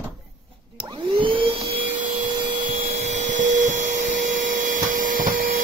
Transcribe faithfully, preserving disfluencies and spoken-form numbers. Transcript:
(no speech)